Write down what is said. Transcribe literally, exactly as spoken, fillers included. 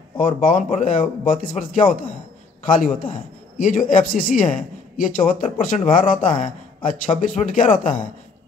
और बावन पर बत्तीस प्रतिशत क्या होता है? खाली होता है। ये जो F C C है ये चौहत्तर परसेंट बाहर रहता है और छब्बीस परसेंट क्या रहता है?